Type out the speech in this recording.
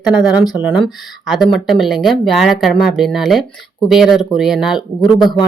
எத்தனை தரம் சொல்லணும். அது மட்டும் இல்லைங்க, வியாழக்கிழமை அப்படின்னாலே குபேரருக்குரிய நாள், குரு பகவான்.